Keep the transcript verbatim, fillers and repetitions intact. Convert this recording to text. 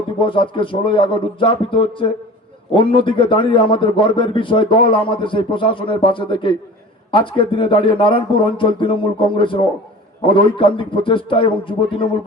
দিবস আজকে ষোলোই আগস্ট উদযাপিত হচ্ছে। অন্যদিকে দাঁড়িয়ে আমাদের গর্বের বিষয়, দল আমাদের সেই প্রশাসনের পাশে থেকে আজকের দিনে দাঁড়িয়ে নারায়ণপুর অঞ্চল তৃণমূল কংগ্রেসের আমাদের ঐকান্তিক প্রচেষ্টা এবং যুব তৃণমূল।